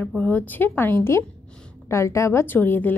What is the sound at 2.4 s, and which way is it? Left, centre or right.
Speech, left.